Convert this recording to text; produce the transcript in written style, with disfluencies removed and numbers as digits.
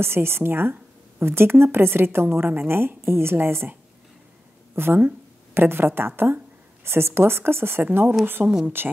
Се изсмя, вдигна презрително рамене и излезе. Вън, пред вратата, се сблъска с едно русо момче.